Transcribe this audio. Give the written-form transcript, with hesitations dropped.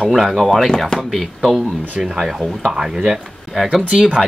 重量嘅話咧，其實分別都唔算係好大嘅啫。咁至於排